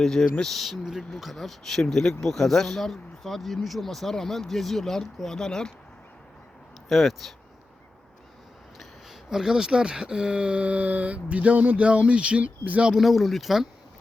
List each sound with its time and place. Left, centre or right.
0.0 s speech: centre
6.8 s speech: centre
9.3 s speech: centre
12.9 s speech: centre